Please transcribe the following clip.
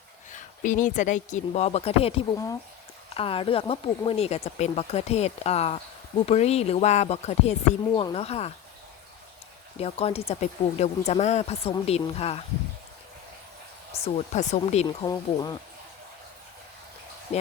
ปีนี้จะได้กินบ่บักเขือเทศที่บุ๋ม เลือกมาปลูกมื้อนี้ก็จะเป็นบักเขือเทศบลูเบอรี่หรือว่าบักเขือเทศสีม่วงเนาะค่ะ เดี๋ยวก่อนที่จะไปปลูกเดี๋ยวบุ๋มจะมาผสมดินค่ะ สูตรผสมดินของบุ๋ม